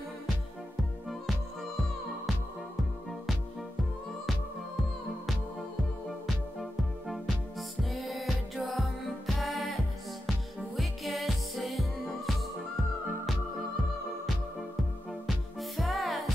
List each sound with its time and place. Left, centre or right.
6.0 s music: centre
10.8 s music: centre
15.2 s music: centre